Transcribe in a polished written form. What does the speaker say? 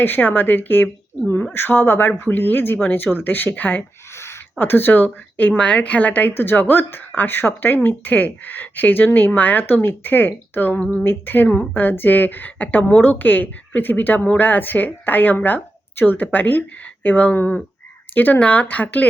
এসে আমাদেরকে সব আবার ভুলিয়ে জীবনে চলতে শেখায়। অথচ এই মায়ার খেলাটাই তো জগৎ, আর সবটাই মিথ্যে। সেই জন্যেই মায়া তো মিথ্যে, তো মিথ্যের যে একটা মোড়কে পৃথিবীটা মোড়া আছে, তাই আমরা চলতে পারি। এবং এটা না থাকলে।